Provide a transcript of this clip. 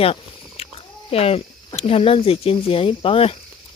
Cái nó gì trên gì ấy bảo à.